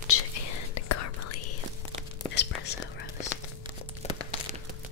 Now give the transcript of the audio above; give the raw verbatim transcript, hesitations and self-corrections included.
And caramely espresso roast.